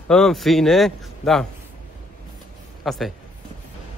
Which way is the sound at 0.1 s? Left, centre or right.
Centre.